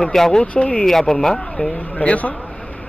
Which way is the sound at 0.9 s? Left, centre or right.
Centre.